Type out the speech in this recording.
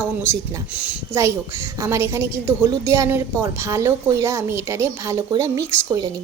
উচিত না। যাই হোক, আমার এখানে কিন্তু হলুদ দেওয়ানোর পর ভালো কইরা আমি এটারে ভালো কইরা মিক্স কইরা নিব।